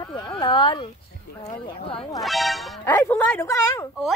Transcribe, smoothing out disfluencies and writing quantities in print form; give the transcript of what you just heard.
Nhãn lên. Nhãn lên quá. Ê Phương ơi đừng có ăn. Ủa?